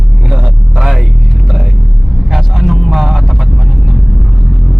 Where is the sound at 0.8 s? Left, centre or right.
Centre.